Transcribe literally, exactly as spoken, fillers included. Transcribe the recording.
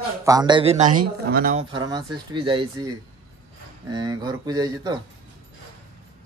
ପାଣ୍ଡେ ବି ନାହିଁ, ମାନେ ଆମ ଫାର୍ମାସିଷ୍ଟ ବି ଯାଇଛି, ଘରକୁ ଯାଇଛି ତ।